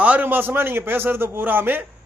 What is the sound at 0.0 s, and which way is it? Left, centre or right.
Speech, right.